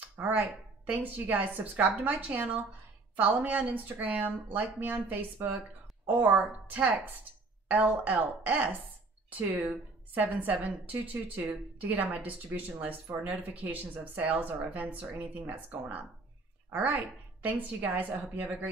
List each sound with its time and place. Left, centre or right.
0.2 s speech: right